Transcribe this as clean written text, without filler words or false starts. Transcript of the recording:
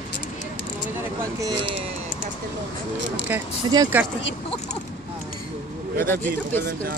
Devo vedere qualche cartellone. Ok, vediamo il cartellone. Guarda il bimbo, guarda il.